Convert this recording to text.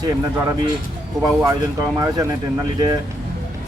છે, એમના દ્વારા બી ખૂબ આવું આયોજન કરવામાં આવે છે અને તેમના લીધે.